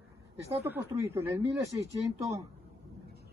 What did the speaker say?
È stato costruito nel 1600.